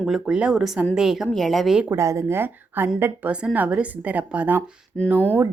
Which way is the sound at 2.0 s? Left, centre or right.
Right.